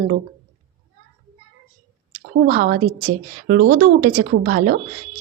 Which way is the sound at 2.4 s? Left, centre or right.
Right.